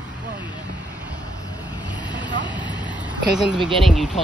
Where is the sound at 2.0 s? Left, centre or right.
Centre.